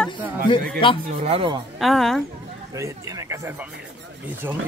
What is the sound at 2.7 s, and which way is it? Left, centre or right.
Speech, centre.